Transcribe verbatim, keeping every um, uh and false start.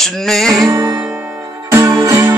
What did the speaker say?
Me.